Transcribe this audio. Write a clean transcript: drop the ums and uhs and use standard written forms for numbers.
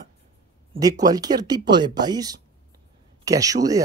De cualquier tipo de país que ayude.